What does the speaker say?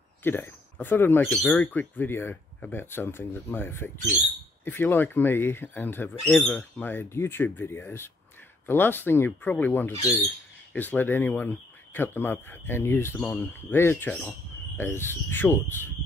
G'day. I thought I'd make a very quick video about something that may affect you. If you're like me and have ever made YouTube videos, the last thing you probably want to do is let anyone cut them up and use them on their channel as shorts.